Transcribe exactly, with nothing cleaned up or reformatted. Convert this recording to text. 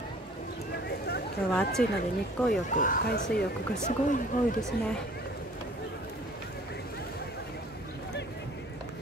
今日は暑いので日光浴、海水浴がすごい多いですね。